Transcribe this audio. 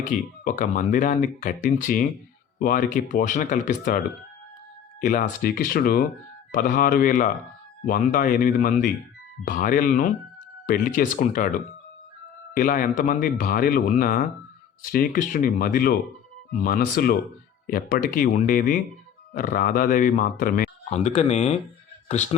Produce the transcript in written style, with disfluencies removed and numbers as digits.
ఒక మందిరాన్ని కట్టించి వారికి పోషణ కల్పిస్తాడు. ఇలా శ్రీకృష్ణుడు 16,108 మంది భార్యలను పెళ్లి చేసుకుంటాడు. ఇలా ఎంతమంది భార్యలు ఉన్నా శ్రీకృష్ణుని మదిలో, మనసులో ఎప్పటికీ ఉండేది రాధాదేవి మాత్రమే. అందుకనే కృష్ణ.